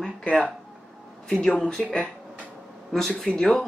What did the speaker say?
Kayak video musik, musik video.